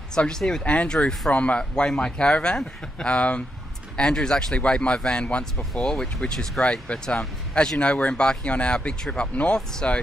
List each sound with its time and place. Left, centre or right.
0.1 s speech: centre
0.7 s speech: left
9.8 s speech: left